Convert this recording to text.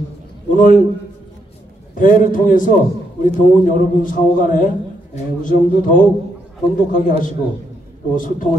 오늘 대회를 통해서 우리 동문 여러분 상호간의 우정도 더욱 돈독하게 하시고 또 소통을.